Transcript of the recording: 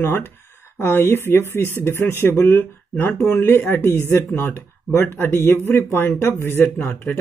Naught, if f is differentiable not only at z naught but at every point of z naught, right?